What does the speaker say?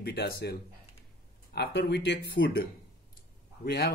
Beta cell. After we take food, we have